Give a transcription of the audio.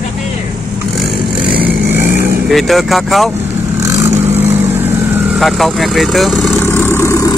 Kereta kakao. Kakao punya kereta.